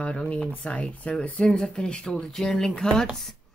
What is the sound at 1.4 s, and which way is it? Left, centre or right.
Speech, centre.